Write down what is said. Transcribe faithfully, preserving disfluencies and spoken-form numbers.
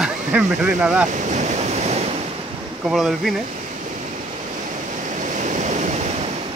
En vez de nadar. Como los delfines.